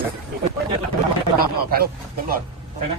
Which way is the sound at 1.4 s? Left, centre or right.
Right.